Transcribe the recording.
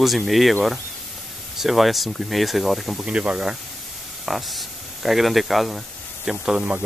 2:30 agora. Você vai às 5:30, 6 horas, aqui um pouquinho devagar. Mas carrega dentro de casa, né? O tempo tá dando uma.